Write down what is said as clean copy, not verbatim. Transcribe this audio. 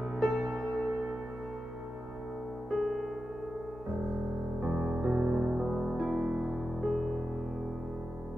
(no speech)